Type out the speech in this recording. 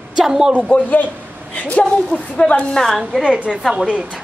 Jjamu olugoye, jjamu nkusibe bannange, leeta ensawo, leeta.